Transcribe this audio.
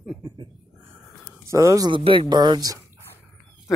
So those are the big birds.